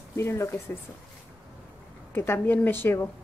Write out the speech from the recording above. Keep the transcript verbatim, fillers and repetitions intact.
Miren lo que es eso. Que también me llevo.